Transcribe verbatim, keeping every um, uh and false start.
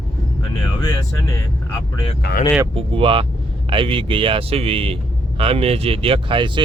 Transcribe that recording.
અને હવે છે ને આપણે ઘાણે પૂગવા આવી ગયા છે. સામે જે દેખાય છે.